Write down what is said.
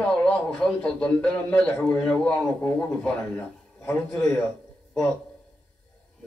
Allahu shanta dambena madaxweyne waanu kuugu dhufanaynaa. Waxaan u dirayaa baaq.